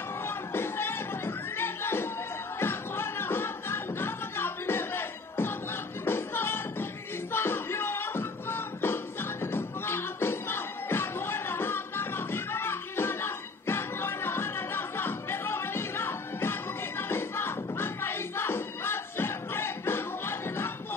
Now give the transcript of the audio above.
Gago ang lahat ng nasa gabinete. Gago aktibista at feminista. Sa kanilang mga artista. Gago ang lahat ng aking mga kilala. Gago ang lahat ng nasa Metro Manila. Gago gitarista at paista. At syempre, gago kanilang.